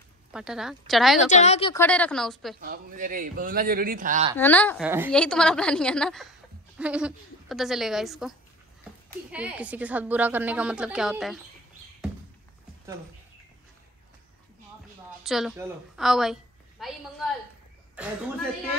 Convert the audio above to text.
पटरा चढ़ाएगा, चढ़ा के खड़े रखना उस पे। आप मुझे बोलना जरूरी था है ना, यही तुम्हारा प्लानिंग है ना। पता चलेगा इसको कि किसी के साथ बुरा करने का मतलब क्या होता है। चलो चलो चलो आओ भाई। भाई मंगल दूर से।